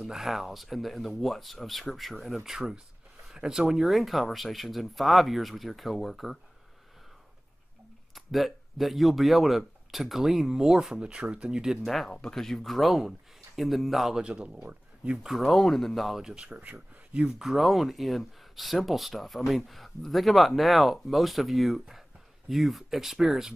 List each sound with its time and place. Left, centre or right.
0.0 s speech: centre
8.1 s speech: centre
14.2 s speech: centre
15.2 s speech: centre
16.3 s speech: right
17.4 s speech: centre